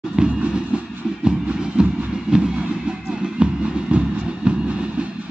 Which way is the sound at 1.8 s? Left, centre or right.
Centre.